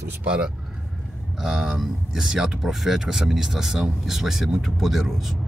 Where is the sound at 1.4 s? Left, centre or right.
Centre.